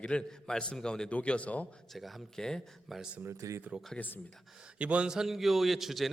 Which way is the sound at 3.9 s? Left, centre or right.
Left.